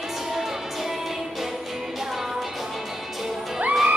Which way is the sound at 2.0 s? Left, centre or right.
Centre.